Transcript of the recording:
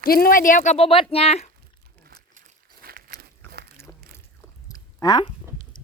กินหน่วยเดียวกับบ่เบิดไง เอ้า